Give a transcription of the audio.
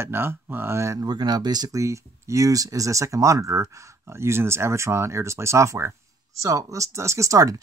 Retina, and we're going to basically use as a second monitor using this Avatron Air Display software. So let's get started.